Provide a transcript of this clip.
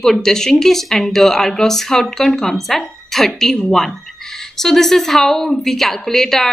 Put the shrinkage and our gross headcount comes at 31. So this is how we calculate our